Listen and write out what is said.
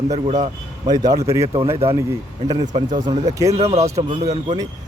అందరూ కూడా మరి దాడులు పెరిగెత్తా ఉన్నాయి. దానికి వెంటనే స్పందించాల్సిన ఉంది. కేంద్రం రాష్ట్రం రెండు అనుకొని.